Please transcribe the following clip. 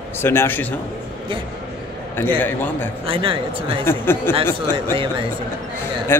So now she's home. Yeah. And you got your mom back. I know, it's amazing. Absolutely amazing. Yeah.